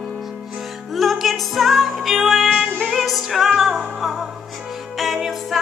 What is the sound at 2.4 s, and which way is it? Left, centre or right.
Music, centre.